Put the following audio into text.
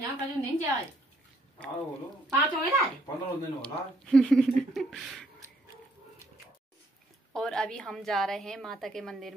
यहाँ का जो नहीं जाए। 5 15 दिन होला। और अभी हम जा रहे हैं माता के मंदिर।